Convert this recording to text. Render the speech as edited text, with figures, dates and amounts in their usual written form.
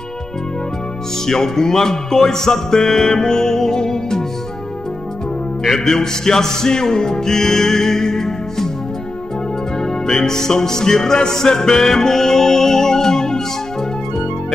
Se alguma coisa temos, é Deus que assim o quis. Bênçãos que recebemos.